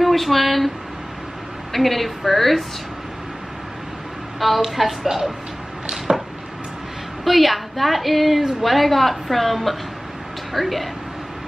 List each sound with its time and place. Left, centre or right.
0.0 s speech: centre
1.7 s a woman's voice: centre
4.4 s a woman's voice: centre
6.1 s a sound: right
7.2 s a woman's voice: centre